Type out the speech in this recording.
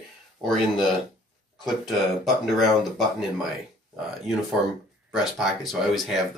or in the clipped, buttoned around the button in my uniform breast pocket. So I always have